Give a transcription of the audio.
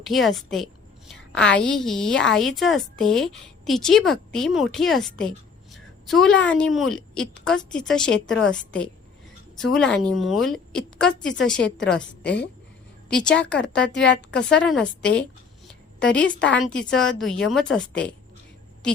मोठी असते. आई ही आईच असते, तिची भक्ती मोठी असते. चूल आणि मूल इतकंच तिचं क्षेत्र असते. चूल आणि मूल इतकंच तिचं क्षेत्र असते. तिच्या कर्तव्यात कसर नसते, तरी स्थान तिचं दुय्यमच असते.